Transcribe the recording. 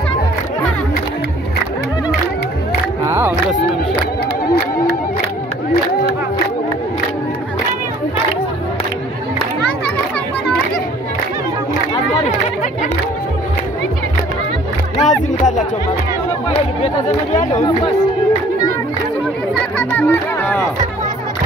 አዎ እንደሱ ነው የሚሻለው። ና እዚህ ምታላቸው ማለት ቤተ ዘመዱ ያለው እዚህ። አዎ።